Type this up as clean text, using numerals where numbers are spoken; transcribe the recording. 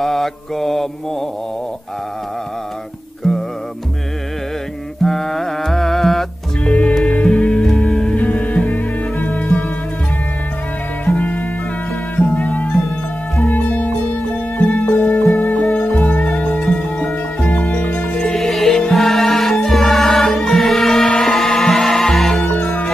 Agama ageming aji.